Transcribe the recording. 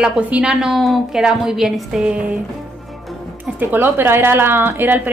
La cocina no queda muy bien este color, pero era el